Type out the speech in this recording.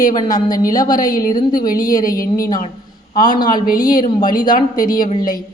அந்த நிலவறையிலிருந்து வெளியேற எண்ணினான். ஆனால் வெளியேறும் வழிதான் தெரியவில்லை.